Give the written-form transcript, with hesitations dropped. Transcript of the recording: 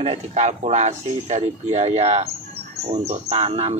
Nek dikalkulasi dari biaya untuk tanam.